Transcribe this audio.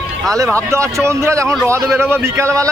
তাহলে ভাবতে পারছো বন্ধুরা, যখন রথ বেরোবো বিকালবেলা।